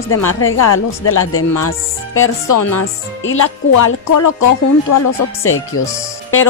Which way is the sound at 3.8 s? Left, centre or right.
Left.